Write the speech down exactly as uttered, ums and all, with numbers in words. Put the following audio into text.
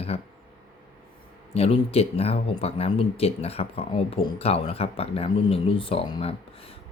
นะครับ เนี่ยรุ่นเจ็ดนะครับผงปากน้ำรุ่นเจ็ดนะครับเขาเอาผงเก่านะครับ ปากน้ำรุ่นหนึ่งรุ่นสองมา